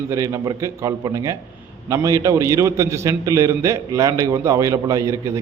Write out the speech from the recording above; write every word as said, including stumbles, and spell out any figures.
தெரிய நம்பருக்கு கால் பண்ணுங்கள். நம்மக்கிட்ட ஒரு இருபத்தஞ்சி சென்ட்டிலிருந்தே லேண்டுக்கு வந்து அவைலபிளாக இருக்குது.